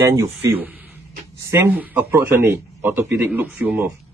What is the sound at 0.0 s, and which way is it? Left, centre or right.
Speech, centre.